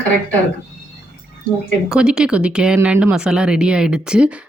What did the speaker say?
கரெக்டாக இருக்குது. ஓகே. கொதிக்க கொதிக்க நண்டு மசாலா ரெடி ஆயிடுச்சு.